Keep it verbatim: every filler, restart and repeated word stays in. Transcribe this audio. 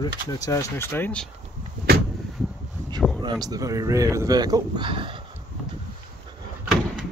Rips, no tears, no stains. Just walk round to the very rear of the vehicle.